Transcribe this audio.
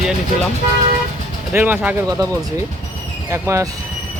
দিয়ে নিয়েছিলাম, 1.5 মাস আগের কথা বলছি, এক মাস।